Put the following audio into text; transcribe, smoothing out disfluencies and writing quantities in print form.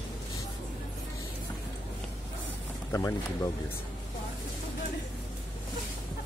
Это маленький балбес.